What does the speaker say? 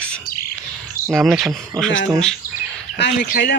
না, আপনি খান, অসুস্থ মানুষ। আমি খাইলাম।